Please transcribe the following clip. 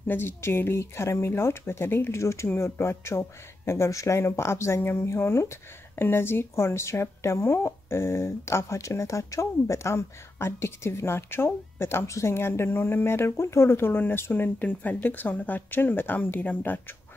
እነዚህ jelly ከረሜላዎች በተለይ ልጆች የሚወዷቸው ነገሮች ላይ ነው በአብዛኛው የሚሆኑት። እነዚህ corn syrup ደግሞ ጣፋጭነታቸው በጣም addictive ናቸው። በጣም ሱሰኛ እንድንሆን የሚያደርጉን፣ ቶሎ ቶሎ እነሱን እንድንፈልግ፣ ሰውነታችን በጣም እንዲለምዳቸው።